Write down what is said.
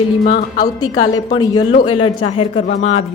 અમરેલીમાં આવતીકાલે પણ યલો એલર્ટ જાહેર કરવામાં આવ્યું.